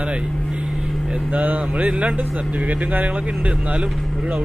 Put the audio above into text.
എന്താ നമ്മളെല്ലാണ്ട് സർട്ടിഫിക്കറ്റും കാര്യങ്ങളൊക്കെ ഉണ്ട്, എന്നാലും ഒരു ഡൗട്ട്.